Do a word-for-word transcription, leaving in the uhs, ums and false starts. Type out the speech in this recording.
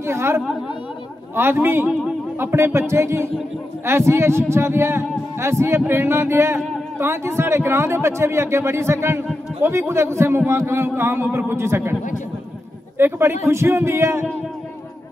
कि हर आदमी अपने बच्चे गी ऐसी गै शिक्षा देऐ, ऐसी गै प्रेरणा देऐ, तां कि साढ़े ग्रां दे बच्चे बी अग्गें बढ़ी सकन, ओह् बी कुतै कुसै मुकाम उप्पर पुज्जी सकन। इक बड़ी खुशी होंदी ऐ।